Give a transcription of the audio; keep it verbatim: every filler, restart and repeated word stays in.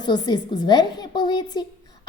Сосиску з верхньої полиці.